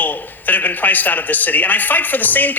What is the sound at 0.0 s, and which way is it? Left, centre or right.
Speech, left.